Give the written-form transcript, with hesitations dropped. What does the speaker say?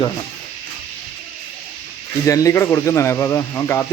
ഈ ജനലിൽ കൂടെ കൊടുക്കുന്നതാണ്. അപ്പോൾ അത് അവൻ കാത്തി.